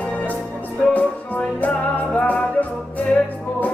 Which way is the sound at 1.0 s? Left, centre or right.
Left.